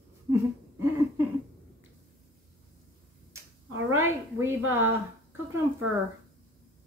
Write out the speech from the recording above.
All right, we've cooked them for